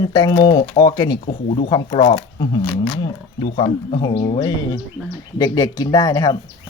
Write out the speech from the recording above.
แตงโมออร์แกนิกโอ้โหดูความกรอบอื้อหือดูความโอ้โห เด็กๆกินได้นะครับ